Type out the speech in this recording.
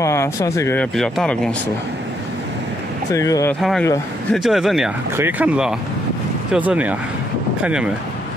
啊，算是一个比较大的公司。这个他那个就在这里啊，可以看得到，就这里啊，看见没？